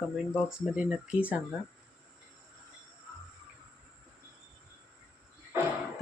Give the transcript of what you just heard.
Comment बॉक्समध्ये नक्की सांगा.